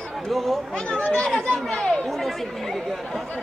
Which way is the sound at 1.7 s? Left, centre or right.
Left.